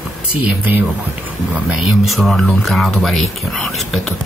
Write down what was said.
Sì, è vero, vabbè, io mi sono allontanato parecchio, no, rispetto a